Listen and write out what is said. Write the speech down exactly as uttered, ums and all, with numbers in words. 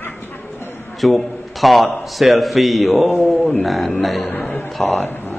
ជួបថត selfie អូណានៃថត។